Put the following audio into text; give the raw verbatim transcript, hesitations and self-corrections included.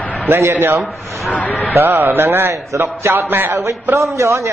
ណាញាតិញោម។ តើហ្នឹងហើយ សរុបចោតម៉ែឪវិញព្រមយក។